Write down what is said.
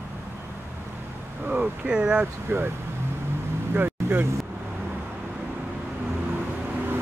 Okay, that's good. Good, good.